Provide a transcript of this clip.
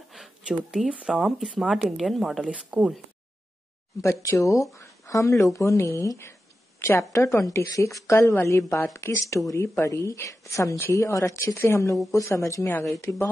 Jyoti from Smart Indian Model School. बच्चों, हम लोगों ने चैप्टर 26 कल वाली बात की स्टोरी पढ़ी, समझी और अच्छे से हम लोगों को समझ में आ गई थी।